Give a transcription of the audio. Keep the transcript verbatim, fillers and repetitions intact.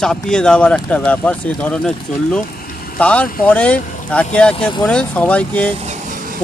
চাপিয়ে দেওয়ার একটা ব্যাপার সে ধরনের চললো। তারপরে একে একে করে সবাইকে।